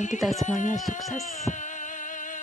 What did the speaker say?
Kita semuanya sukses.